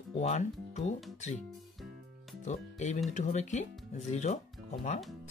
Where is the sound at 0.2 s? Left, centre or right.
Left.